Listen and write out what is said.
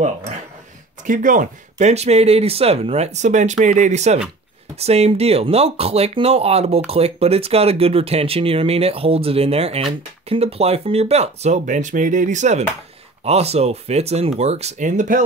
Well, right? Let's keep going. Benchmade 87, right? So Benchmade 87. Same deal. No click, no audible click, but it's got a good retention, you know what I mean? It holds it in there and can deploy from your belt. So Benchmade 87 also fits and works in the